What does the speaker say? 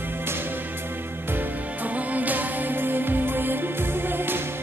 Old island went away.